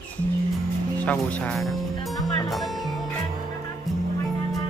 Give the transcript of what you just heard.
เช่าบูชานะ สำหรับ